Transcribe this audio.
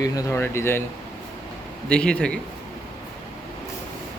বিভিন্ন ধরনের ডিজাইন দেখিয়ে থাকি।